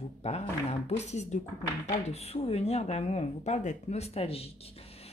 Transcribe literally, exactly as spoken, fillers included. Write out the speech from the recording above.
Vous parle, on a un beau six de coupe, on vous parle de souvenirs d'amour, on vous parle d'être nostalgique.